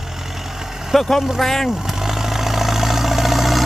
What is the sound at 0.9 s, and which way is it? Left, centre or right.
Speech, centre.